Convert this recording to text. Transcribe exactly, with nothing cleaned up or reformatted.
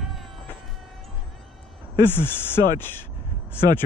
This is such, such a